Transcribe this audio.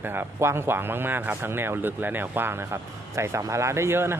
นะครับกว้างขวางมากๆครับทั้งแนวลึกและแนวกว้างนะครับ ใส่สัมภาระได้เยอะนะ